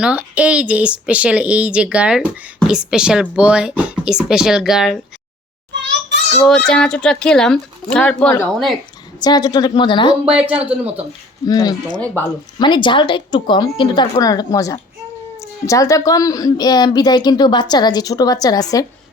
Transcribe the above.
এই যে স্পেশাল, এই যে girl, special boy, special girl. তো চানাচুরটা খেলাম, খাওয়ার পর অনেক চানাচুরটা অনেক মজা না? বোম্বাইয়ের চানাচুরের মতন, অনেক ভালো। মানে ঝালটা একটু কম, কিন্তু তারপর অনেক মজা। ঝালটা কম বিধায় কিন্তু বাচ্চারা, যে ছোট বাচ্চারা আছে।